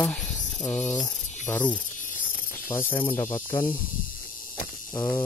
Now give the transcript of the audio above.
Baru, supaya saya mendapatkan.